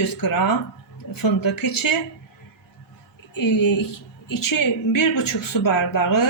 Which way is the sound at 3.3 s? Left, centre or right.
Left.